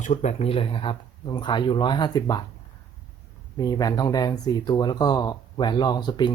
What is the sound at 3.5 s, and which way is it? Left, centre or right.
Speech, centre.